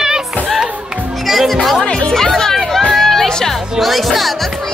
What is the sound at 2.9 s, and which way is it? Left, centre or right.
Music, centre.